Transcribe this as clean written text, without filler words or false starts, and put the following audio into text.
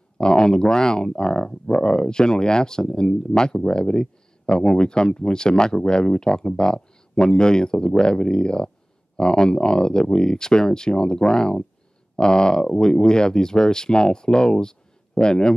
on the ground are generally absent in microgravity. When we say microgravity, we're talking about 1/1,000,000th of the gravity that we experience here on the ground. We have these very small flows, and